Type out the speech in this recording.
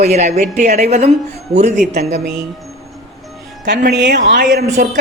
போகிறாய். வெற்றி அடைவதும் உறுதி தங்கமே. கண்மணியே, 1000 சொற்கள்.